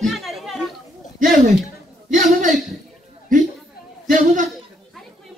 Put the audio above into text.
Yewe, yewe, yewe.